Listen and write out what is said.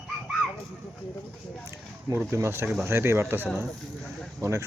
মুরব্বী মাছটাকে বাসাইতেই পারতেছে না, অনেক।